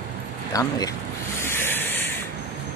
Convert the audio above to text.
Dann.